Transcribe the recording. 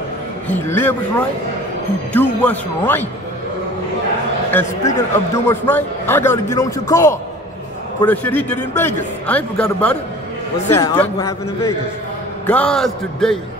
He lives right. He do what's right. And speaking of doing what's right, I got to get on Shakur for the shit he did in Vegas. I ain't forgot about it. What's that, Unc? What happened in Vegas? Guys today